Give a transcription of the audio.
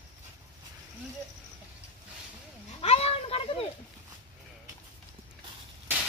ஆயா ஒன்று கிடக்குது.